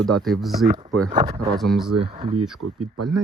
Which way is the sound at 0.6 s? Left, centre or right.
Centre.